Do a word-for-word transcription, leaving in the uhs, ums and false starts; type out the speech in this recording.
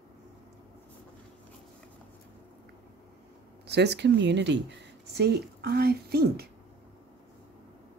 So it's community. See, I think